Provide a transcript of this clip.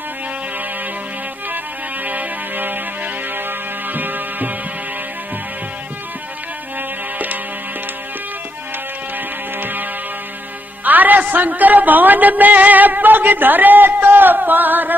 अरे शंकर भवन में पग धरे तो पार।